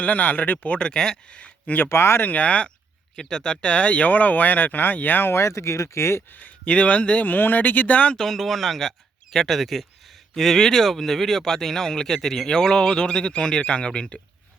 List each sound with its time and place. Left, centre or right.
0.0 s speech: left
0.8 s speech: centre
1.3 s speech: left
1.9 s speech: left
2.2 s speech: left
3.2 s speech: centre
4.1 s speech: left
6.7 s speech: left
7.3 s speech: left
8.3 s speech: centre; by 14.2 s left